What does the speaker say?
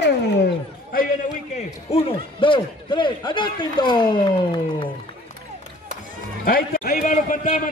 Ahí viene Wike. 1, 2, 3, anoten 2. Ahí está, ahí van los fantasmas.